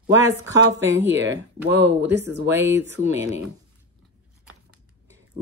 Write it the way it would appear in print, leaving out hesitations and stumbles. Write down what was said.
Why is coughing here? Whoa, this is way too many.